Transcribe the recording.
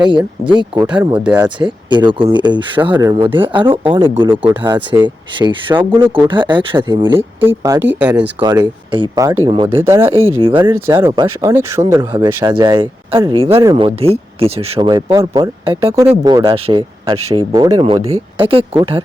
শাইয়ান যেই কোঠার মধ্যে আছে, এরকমই এই শহরের মধ্যে আরো অনেকগুলো কোঠা আছে। সেই সবগুলো কোঠা একসাথে মিলে এই পার্টি অ্যারেঞ্জ করে। এই পার্টির মধ্যে তারা এই রিভারের চারপাশ অনেক সুন্দরভাবে সাজায়। আর রিভারের মধ্যেই কিছু সময় পর পর একটা করে বোর্ড আসে, আর সেই বোর্ডের মধ্যে এক এক কোঠার